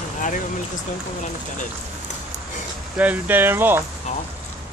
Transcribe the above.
Nej, det är om en liten stund kommer den åka dit. Där den var? Ja.